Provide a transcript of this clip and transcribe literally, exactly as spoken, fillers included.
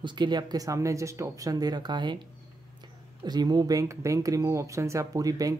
उसके लिए आपके सामने जस्ट ऑप्शन दे रखा है remove bank. Bank remove option से आप पूरी बैंक।